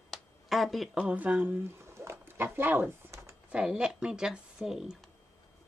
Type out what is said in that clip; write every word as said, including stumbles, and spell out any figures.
A bit of um, our flowers. So let me just see.